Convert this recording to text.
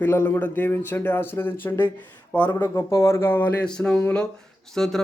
పిల్లలు కూడా దీవించండి, ఆశీర్వదించండి. వారు కూడా గొప్పవారు కావాలి యేసునామములో. స్తోత్రం.